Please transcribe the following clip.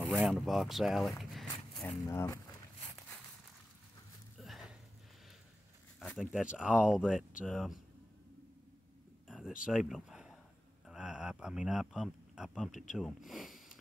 A round of oxalic, and I think that's all that saved them. I mean, I pumped it to them.